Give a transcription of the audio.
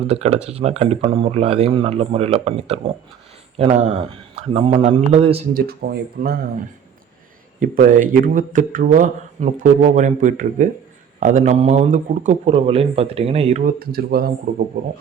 கிடச்சிச்சின்னா கண்டிப்பான முறையில் அதையும் நல்ல முறையில் பண்ணி தருவோம். ஏன்னா நம்ம நல்லது செஞ்சிட்ருக்கோம். எப்படின்னா இப்போ 28 ரூபா 30 ரூபா வரையும் போயிட்டுருக்கு. அது நம்ம வந்து கொடுக்க போகிற விலைன்னு பார்த்துட்டிங்கன்னா 25 ரூபா தான் கொடுக்க போகிறோம்.